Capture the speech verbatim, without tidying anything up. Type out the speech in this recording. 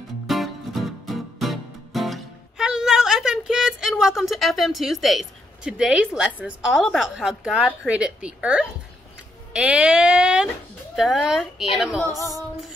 Hello, F M Kids, and welcome to F M Tuesdays. Today's lesson is all about how God created the earth and the animals. Animals.